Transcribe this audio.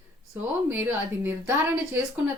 so మీరు అది నిర్ధారణ చేసుకున్న